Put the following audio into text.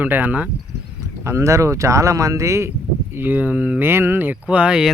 ఉంటాయన్న. అందరూ చాలామంది మెయిన్ ఎక్కువ.